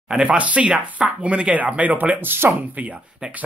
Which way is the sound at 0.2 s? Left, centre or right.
Right.